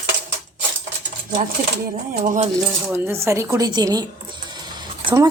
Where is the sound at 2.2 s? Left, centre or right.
Right.